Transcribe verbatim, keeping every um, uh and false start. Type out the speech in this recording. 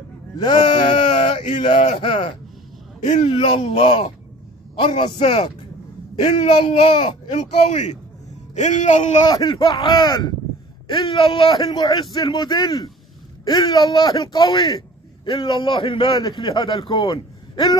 لا إله إلا الله الرزاق، إلا الله القوي، إلا الله الفعال، إلا الله المعز المذل، إلا الله القوي، إلا الله المالك لهذا الكون، إلا.